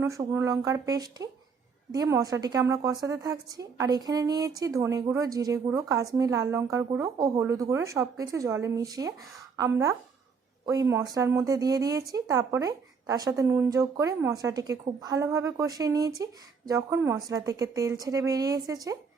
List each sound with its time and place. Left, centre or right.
0.0 s speech: centre